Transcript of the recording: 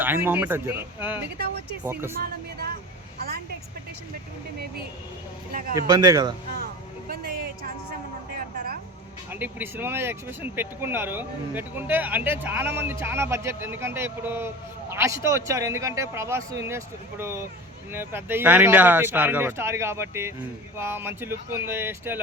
ఆయన మొహమ్మద్ టచ్ చేయరా? మిగతా వచ్చే సినిమాల మీద అలాంటి ఎక్స్పెక్టేషన్ పెట్టుకుంటే మేబీ ఇలాగా ఇబ్బందే కదా. ఇబ్బంది అయ్యే ఛాన్సెస్ ఏమైనా ఉంటాయి అంటారా? అంటే ఇప్పుడు ఈ సినిమా మీద ఎక్స్ప్రెషన్ పెట్టుకున్నారు, పెట్టుకుంటే అంటే చాలా మంది చాలా బడ్జెట్, ఎందుకంటే ఇప్పుడు ఆశతో వచ్చారు. ఎందుకంటే ప్రభాస్ ఇండస్ట్రీ ఇప్పుడు పెద్ద Pan India star కాబట్టి. స్టార్ కాబట్టి మంచి లుక్ ఉంది, స్టైల్.